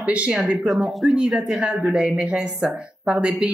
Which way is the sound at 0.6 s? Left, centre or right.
Centre.